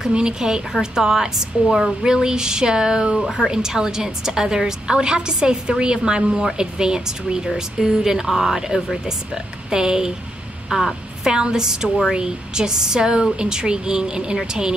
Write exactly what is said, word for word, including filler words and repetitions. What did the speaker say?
Communicate her thoughts or really show her intelligence to others. I would have to say three of my more advanced readers oohed and awed over this book. They uh, found the story just so intriguing and entertaining.